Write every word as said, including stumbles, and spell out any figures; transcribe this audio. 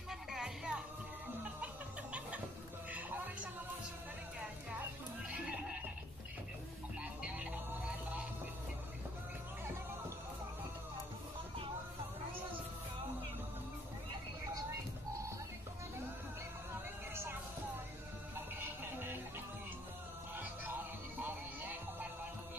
Gaya. Orang bisa ngomong Sunda nih gaya. Harusnya tekan Bandung.